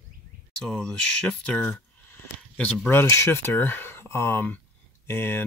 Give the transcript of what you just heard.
So the shifter is a Breda shifter, and